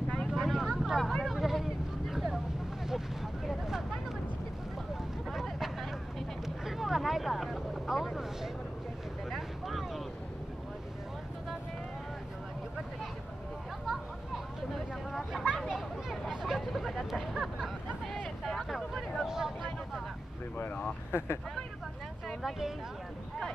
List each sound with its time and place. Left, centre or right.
0.3 s vehicle: centre
0.7 s a sound: centre
1.2 s vehicle: centre
5.3 s vehicle: centre
13.8 s a sound: centre
15.7 s vehicle: centre
19.2 s vehicle: centre
21.1 s vehicle: left